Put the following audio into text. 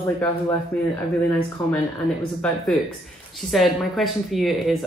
Lovely girl who left me a really nice comment, and it was about books. She said, my question for you is,